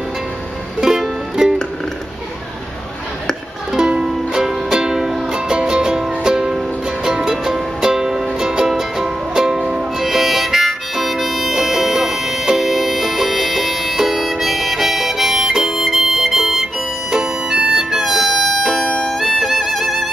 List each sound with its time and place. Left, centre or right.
0.7 s music: centre
4.0 s music: centre
18.0 s music: centre
18.9 s music: centre
19.1 s music: centre